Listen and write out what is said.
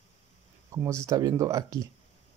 Como se está viendo aquí.